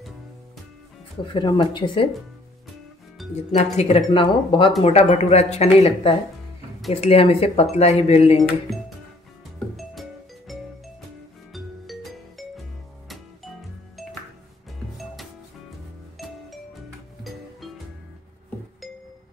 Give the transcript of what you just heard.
इसको फिर हम अच्छे से जितना थिक रखना हो, बहुत मोटा भटूरा अच्छा नहीं लगता है, इसलिए हम इसे पतला ही बेल लेंगे।